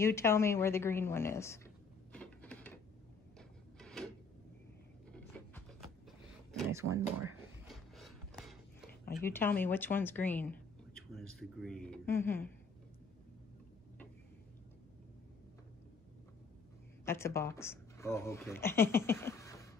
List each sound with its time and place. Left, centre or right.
0.0 s speech: centre
2.1 s printer: centre
6.7 s a sound: centre
8.8 s a sound: left
9.2 s speech: centre
17.0 s speech: centre